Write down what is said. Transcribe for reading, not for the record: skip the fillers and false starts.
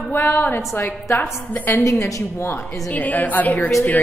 Well, and it's like, that's the ending that you want, isn't it, of your experience?